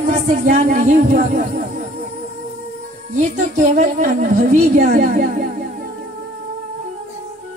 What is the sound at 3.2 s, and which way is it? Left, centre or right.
A man's voice, right.